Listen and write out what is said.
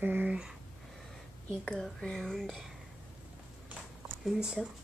You go around. And so.